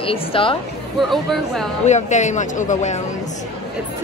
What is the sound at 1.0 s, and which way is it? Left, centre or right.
Speech, centre.